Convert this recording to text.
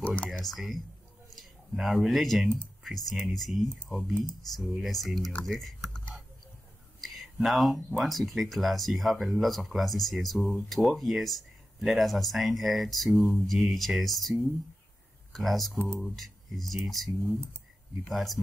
What do I say? Now religion, Christianity, hobby, so let's say music. Now once you click class, you have a lot of classes here. So 12 years, let us assign her to JHS 2, class code is J2, department.